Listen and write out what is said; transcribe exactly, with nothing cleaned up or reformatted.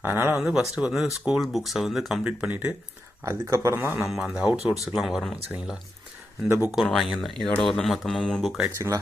அதனால் வந்து ஃபஸ்ட்டு வந்து ஸ்கூல் புக்ஸை வந்து கம்ப்ளீட் பண்ணிவிட்டு அதுக்கப்புறம் தான் நம்ம அந்த அவுட் சோர்ஸுக்கெலாம் வரணும், சரிங்களா? இந்த புக் ஒன்று வாங்கியிருந்தேன். இதோட வந்து மொத்தமாக மூணு புக் ஆயிடுச்சுங்களா?